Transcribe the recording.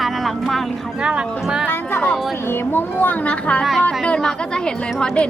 น่ารักมากเลยค่ะ น่ารักมาก ร้านจะออกสีม่วงๆนะคะ ก็เดินมาก็จะเห็นเลยเพราะเด่น